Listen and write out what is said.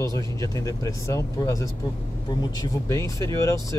Hoje em dia têm depressão, às vezes por motivo bem inferior ao seu.